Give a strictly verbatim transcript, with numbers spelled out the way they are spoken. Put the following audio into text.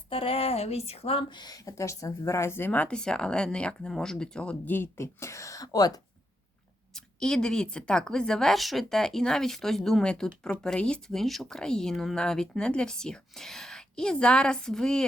Старе, весь хлам. Я теж цим збираюсь займатися, але ніяк не можу до цього дійти. От. І дивіться, так, ви завершуєте, і навіть хтось думає тут про переїзд в іншу країну, навіть не для всіх. І зараз ви.